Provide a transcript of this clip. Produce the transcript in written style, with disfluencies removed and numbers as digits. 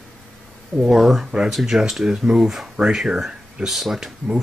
Or what I'd suggest is move right here. Just select move.